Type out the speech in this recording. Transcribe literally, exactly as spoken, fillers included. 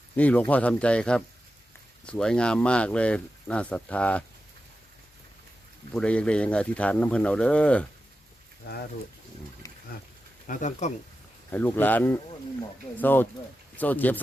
นี่หลวงพ่อทำใจครับ สวยงามมากเลยน่าศรัทธา ผู้ใดอยากได้ยังไงอธิษฐานน้ำเพิ่นเอาเด้อ สาธุ อ่ะเอาตั้งกล้อง ให้ลูกหลาน โซ่โซ่เจ็บ